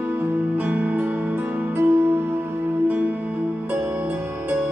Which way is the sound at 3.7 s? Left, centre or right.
Right.